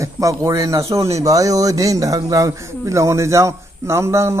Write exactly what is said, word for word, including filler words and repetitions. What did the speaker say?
Makuri nasoni bayo ding dang dang bilong ni jang nam dang.